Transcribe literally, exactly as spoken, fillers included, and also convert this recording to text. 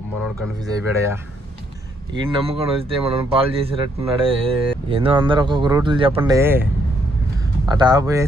మనోడు కన్ఫ్యూజ్ అయిపోయాడయ్యా. ఈ నమ్ముకొని వస్తే మనం పాలు చేసేటట్టున్నాడే. ఏందో అందరూ ఒక్కొక్క రూట్లు చెప్పండి. అటు ఆపోయే.